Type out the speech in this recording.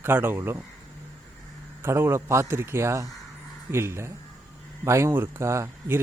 கடவுளும். கடவுளை பார்த்துருக்கியா? இல்லை. பயம் இருக்கா?